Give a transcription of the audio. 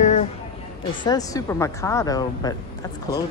It says Supermercado, but that's clothing.